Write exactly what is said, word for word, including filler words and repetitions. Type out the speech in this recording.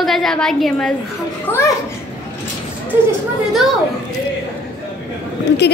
Guys अब आ gamers. तो चश्मा दे दो। उनके।